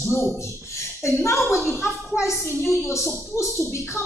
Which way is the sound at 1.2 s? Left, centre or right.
Left.